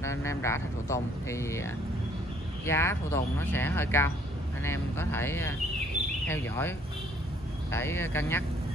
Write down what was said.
Nên em đã thành phụ tùng thì giá phụ tùng nó sẽ hơi cao, anh em có thể theo dõi để cân nhắc.